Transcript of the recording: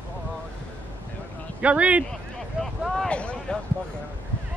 You got Reed.